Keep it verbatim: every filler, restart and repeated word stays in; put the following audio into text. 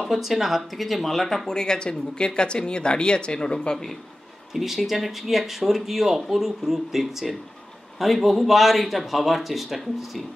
হচ্ছে না, হাত থেকে যে মালাটা পড়ে গেছেন বুকের কাছে নিয়ে দাঁড়িয়ে আছেন ওরমভাবে, তিনি সেই যেন কি এক স্বর্গীয় অপরূপ রূপ দেখছেন। আমি বহুবার এটা ভাবার চেষ্টা করেছি।